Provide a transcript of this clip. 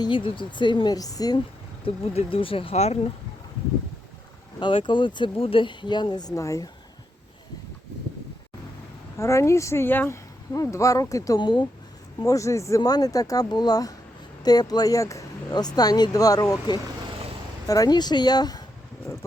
Їдуть у цей Мерсін, то буде дуже гарно. Але коли це буде, я не знаю. Раніше я, ну, 2 роки тому, може, і зима не така була тепла, як останні 2 роки. Раніше я